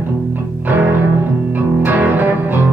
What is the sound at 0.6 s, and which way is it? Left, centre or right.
Music, right.